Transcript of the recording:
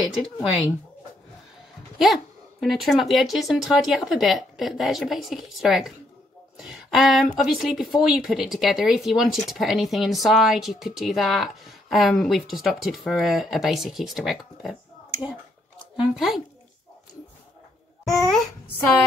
Didn't we? Yeah, I'm going to trim up the edges and tidy it up a bit, but there's your basic Easter egg. Obviously, before you put it together, if you wanted to put anything inside, you could do that. We've just opted for a basic Easter egg, but yeah. Okay. So